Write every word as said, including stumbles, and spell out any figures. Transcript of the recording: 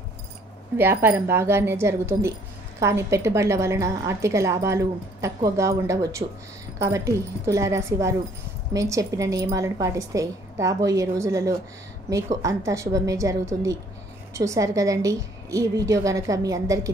వ్యాపారం బాగానే జరుగుతుంది. కానీ పెట్టుబడుల వలన ఆర్థిక లాభాలు తక్కువగా ఉండవచ్చు. కాబట్టి తులారాశి వారు మేము చెప్పిన నియమాలను పాటిస్తే రాబోయే రోజులలో మీకు అంతా శుభమే జరుగుతుంది. చూశారు కదండి, ఈ వీడియో కనుక మీ అందరికీ.